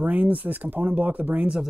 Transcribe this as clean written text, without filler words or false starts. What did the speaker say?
Brains, this component block, the brains of the